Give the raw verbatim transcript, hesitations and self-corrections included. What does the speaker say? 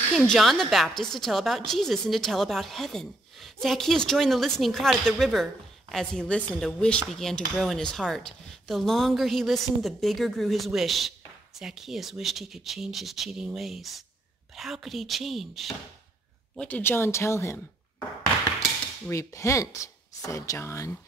Came John the Baptist to tell about Jesus and to tell about heaven. Zacchaeus joined the listening crowd at the river. As he listened, a wish began to grow in his heart. The longer he listened, the bigger grew his wish. Zacchaeus wished he could change his cheating ways. But how could he change? What did John tell him? Repent, said John.